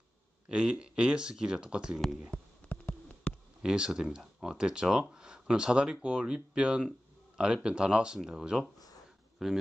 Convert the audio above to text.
AS 길이와 똑같은 게 이게 AS 됩니다. 됐죠? 그럼 사다리꼴 윗변, 아랫변 다 나왔습니다. 그죠? 그러면